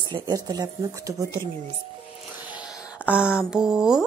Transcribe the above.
Ertalabni kutib o'tirmaymiz. Bu.